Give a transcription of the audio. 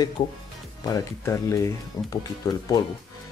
Seco para quitarle un poquito el polvo.